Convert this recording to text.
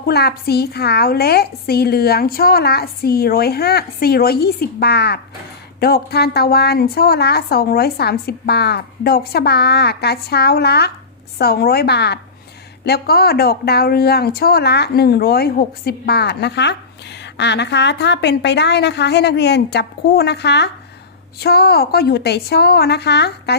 กุหลาบสีขาวและสีเหลืองช่อละ405 420 บาท ดอกทานตะวันช่อละ 230 บาท ดอกชบากระเช้าละ 200 บาท แล้วก็ดอกดาวเรืองช่อละ 160 บาทนะคะ นะคะ ถ้าเป็นไปได้นะคะ ให้นักเรียนจับคู่นะคะ ช่อก็อยู่แต่ช่อนะคะกระ